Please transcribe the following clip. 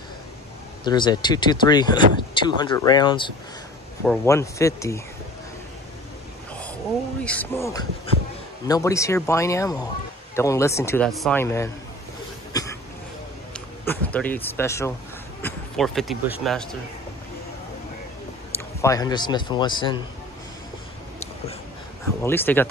There's a 223 200 rounds for 150. Holy smoke. Nobody's here buying ammo. Don't listen to that sign, man. 38 special, 450 Bushmaster, 500 Smith & Wesson. Well, at least they got